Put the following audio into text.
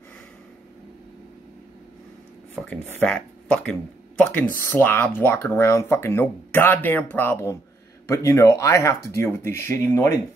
Fucking fat, fucking slobs walking around, fucking no goddamn problem. But, you know, I have to deal with this shit, even though I didn't.